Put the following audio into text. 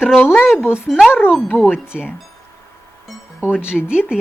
Тролейбус на роботі. Отже, діти,